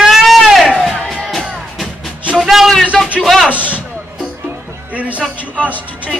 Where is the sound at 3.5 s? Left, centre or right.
Right.